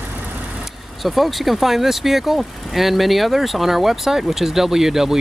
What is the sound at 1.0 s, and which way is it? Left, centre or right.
Speech, centre.